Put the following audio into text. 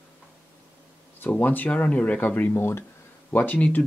So once you are on your recovery mode, what you need to